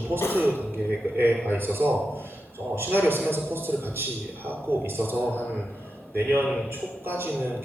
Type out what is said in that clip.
Post 단계에 가 있어서 시나리오 쓰면서 post를 같이 하고 있어서 한 내년 초까지는.